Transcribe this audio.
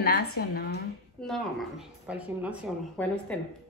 Gimnasio, no. No, mami, para el gimnasio no. Bueno, este no.